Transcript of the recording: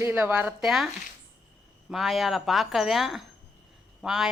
வெளியில் வரத்தேன், மாயால பார்க்கதேன். மாயா.